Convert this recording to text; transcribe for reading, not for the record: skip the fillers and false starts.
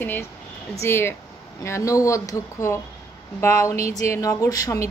যে নৌ অধ্যক্ষ বা উনি যে নগর সমিতি।